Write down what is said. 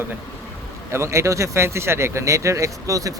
পাবেন। এবং এটা হচ্ছে ফ্যান্সি শাড়ি, একটা নেটের এক্সক্লুসিভ।